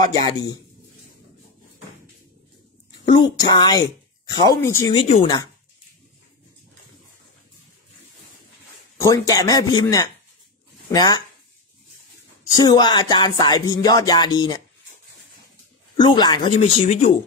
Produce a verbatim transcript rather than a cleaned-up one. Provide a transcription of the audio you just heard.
ดยาดี ลูกชายเขามีชีวิตอยู่นะ คนแก่แม่พิมพ์เนี่ย นะ ชื่อว่าอาจารย์สายพินยอดยาดีเนี่ย ลูกหลานเขาจะมีชีวิตอยู่